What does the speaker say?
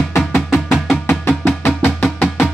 (no speech)